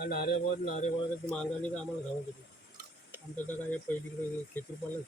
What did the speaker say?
नारेबाद मांगाने तर आम्हाला धावत होती. आमचं तर काय पहिलीकडे खेत्रपाला.